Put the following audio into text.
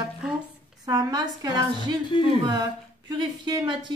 La peau. C'est un masque à l'argile pour purifier, matifier.